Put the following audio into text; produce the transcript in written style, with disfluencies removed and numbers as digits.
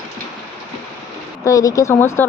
তো এদিকে সমস্ত।